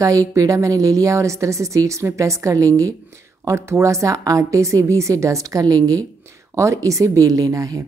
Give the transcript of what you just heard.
का एक पेड़ा मैंने ले लिया और इस तरह से सीड्स में प्रेस कर लेंगे और थोड़ा सा आटे से भी इसे डस्ट कर लेंगे और इसे बेल लेना है।